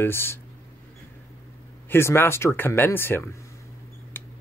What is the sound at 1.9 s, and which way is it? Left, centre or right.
Speech, left.